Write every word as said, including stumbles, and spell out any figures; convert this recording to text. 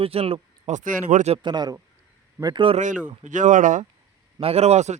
సూచనలు వస్తాయని కూడా చెప్తున్నారు. మెట్రో రైలు విజయవాడ నగరవాసులు.